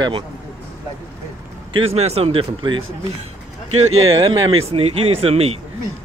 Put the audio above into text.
That one. Get this man something different, please. Yeah, that man needs some, he needs some meat.